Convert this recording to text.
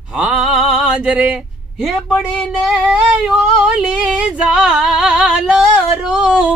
હાજ રે હે પડીને ઓલી ઝાલરું.